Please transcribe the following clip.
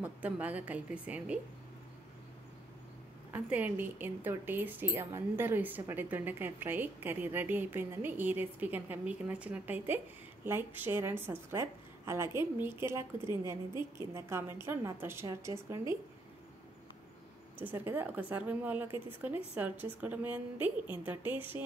మొత్తం బాగా కలిపేసేయండి. అంతే అండి, ఎంతో టేస్టీగా అందరూ ఇష్టపడే దొండకాయ fry curry ready అయిపోయిందండి. ఈ రెసిపీ కనుక మీకు నచ్చినట్టయితే like, share and subscribe. అలాగే మీకు ఎలా కుదిరింది అనేది కింద కామెంట్లో నాతో షేర్ చేసుకోండి. చూసారు కదా, ఒక సర్వింగ్ బౌల్లోకి తీసుకొని సర్వ్ చేసుకోవడమే అండి. ఎంతో టేస్టీ.